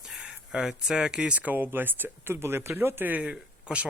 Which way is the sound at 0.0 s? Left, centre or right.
Centre.